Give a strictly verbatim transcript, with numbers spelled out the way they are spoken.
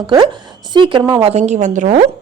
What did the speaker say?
நமக்கு சீக்கிரமாக வதங்கி வந்துடும்.